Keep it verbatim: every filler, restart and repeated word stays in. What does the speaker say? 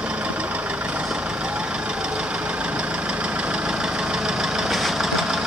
(no speech)